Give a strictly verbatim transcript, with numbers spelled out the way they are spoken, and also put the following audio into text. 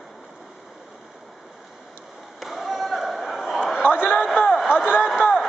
Acele etme, acele etme.